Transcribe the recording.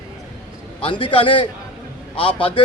అందుకనే ఆ 18